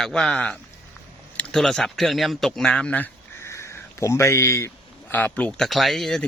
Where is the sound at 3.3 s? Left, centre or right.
Left.